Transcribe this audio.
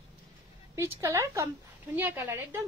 Pitch colour, কম ধুনীয়া colour একদম।